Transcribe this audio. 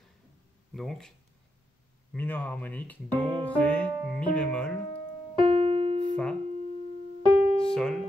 Donc, mineur harmonique, Do, Ré, Mi bémol, Fa, Sol.